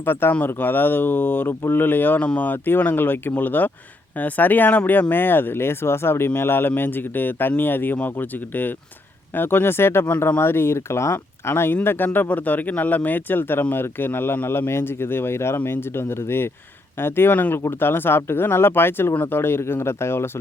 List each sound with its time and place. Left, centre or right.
0.0 s speech: left